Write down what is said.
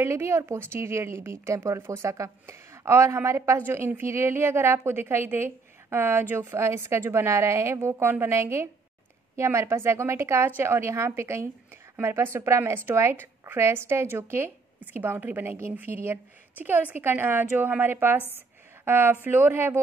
भी और पोस्टीरियरली भी टेम्पोरल फोसा का। और हमारे पास जो इंफीरियरली अगर आपको दिखाई दे जो इसका जो बना रहा है वो कौन बनाएंगे, ये हमारे पास जाइगोमेटिक आर्च है और यहाँ पे कहीं हमारे पास सुप्रामेस्टोइड क्रेस्ट है जो कि इसकी बाउंड्री बनाएगी इंफीरियर, ठीक है। और इसकी जो हमारे पास फ्लोर है वो।